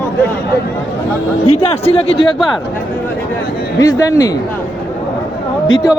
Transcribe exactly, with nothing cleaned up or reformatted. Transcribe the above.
হিটে আসছিল কি দু একবার? বীজ দেননি? দ্বিতীয়।